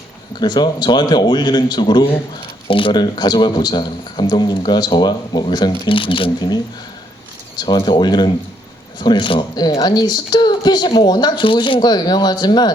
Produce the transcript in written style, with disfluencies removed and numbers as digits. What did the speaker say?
그래서 저한테 어울리는 쪽으로 뭔가를 가져가 보자. 감독님과 저와 뭐 의상팀, 분장팀이 저한테 어울리는 선에서. 네, 아니 수트 핏이 뭐 워낙 좋으신 거 유명하지만.